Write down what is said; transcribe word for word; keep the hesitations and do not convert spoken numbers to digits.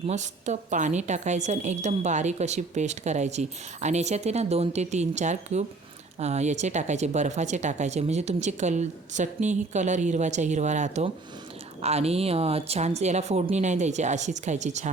मस्त पाणी टाकायचं आणि एकदम बारीक अशी पेस्ट करायची. आणि याच्यात आहे ना दोन ते तीन चार क्यूब याचे टाकायचे, बर्फाचे टाकायचे, म्हणजे तुमची कल चटणी ही कलर हिरवाच्या हिरवा राहतो. आणि छान याला फोडणी नाही द्यायची, अशीच खायची छान.